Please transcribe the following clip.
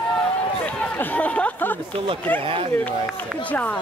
I'm so lucky to have you, I said. Good job.